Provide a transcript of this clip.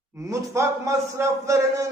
Mutfak masraflarının.